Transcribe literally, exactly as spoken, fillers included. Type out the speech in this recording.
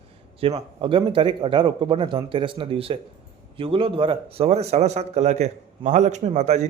જેમાં આગામી તારીખ અઢાર ઓક્ટોબરના ધનતેરસના દિવસે યુગલો દ્વારા સવારે સાડા સાત કલાકે મહાલક્ષ્મી માતાજી.